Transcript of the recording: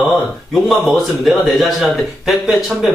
욕만 먹었으면 내가 내 자신한테 100배, 1000배,